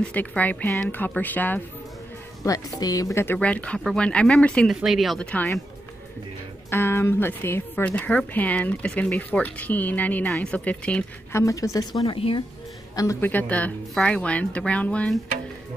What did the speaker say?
Stick fry pan, Copper Chef. Let's see, we got the red copper one. I remember seeing this lady all the time. Yeah. Let's see, for her pan, it's going to be $14.99, so 15. How much was this one right here? And look, we got the fry one, the round one.